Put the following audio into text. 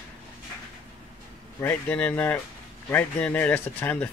Right then and there, that's the time the